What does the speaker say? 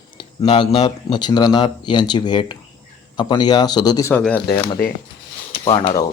नागनाथ मच्छिंद्रनाथ यांची भेट आपण या 37व्या अध्यायामध्ये पाहणार आहोत.